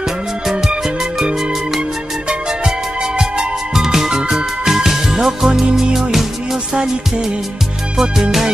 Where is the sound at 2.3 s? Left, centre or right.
Centre.